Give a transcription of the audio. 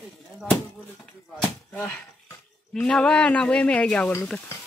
नवा नवे में आ गया बोलू तो।